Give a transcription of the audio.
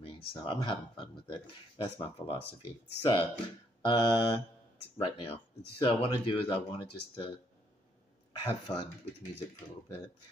Me. So I'm having fun with it. That's my philosophy. So right now, so I want to do is I want to just have fun with music for a little bit.